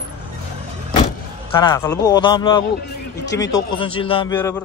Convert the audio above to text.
Qanaqa qilib bu odamlar bu 2009-yildan beri bir.